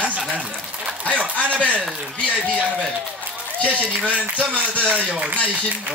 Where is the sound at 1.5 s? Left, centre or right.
Right.